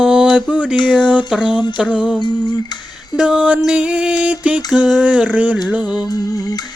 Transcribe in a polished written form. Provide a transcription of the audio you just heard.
อยผู้เดียวตรอมตรม ดอนนี้ที่เคยรื่นลม